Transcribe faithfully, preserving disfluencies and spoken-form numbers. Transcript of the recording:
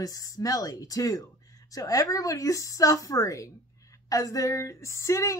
Smelly too. So everybody's suffering as they're sitting.